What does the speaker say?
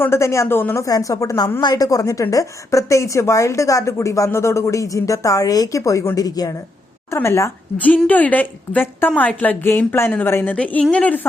കൊണ്ട് തന്നെയാന്ന് തോന്നുന്നു ഫാൻ സപ്പോർട്ട് നന്നായിട്ട് കുറഞ്ഞിട്ടുണ്ട്. പ്രത്യേകിച്ച് വൈൽഡ് കാർഡ് കൂടി വന്നതോടുകൂടി ജിന്റോ താഴേക്ക് പോയിക്കൊണ്ടിരിക്കുകയാണ്. മാത്രമല്ല, ജിന്റോയുടെ വ്യക്തമായിട്ടുള്ള ഗെയിം പ്ലാൻ എന്ന് പറയുന്നത് ഇങ്ങനെ ഒരു